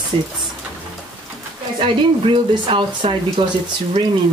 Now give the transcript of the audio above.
It. Guys, I didn't grill this outside because it's raining.